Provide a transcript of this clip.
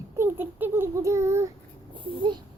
Ding ding ding ding ding.